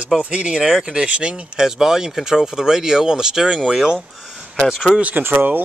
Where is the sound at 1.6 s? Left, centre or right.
Centre.